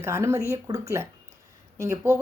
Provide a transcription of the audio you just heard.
அனுமதியே கொடுக்கல. நீங்கள் போக.